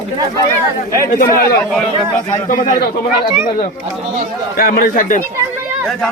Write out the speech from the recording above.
এই তোমরা ছাড় দাও, তোমরা ছাড় দাও, তোমরা ছাড় দাও। আমরা সাইড দেন।